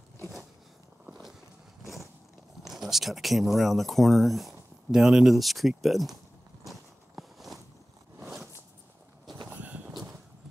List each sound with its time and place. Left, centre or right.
2.6 s speech: centre
6.6 s walk: centre
9.5 s a sound: right